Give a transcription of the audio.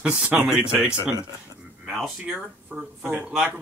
So many takes and mousier, for lack of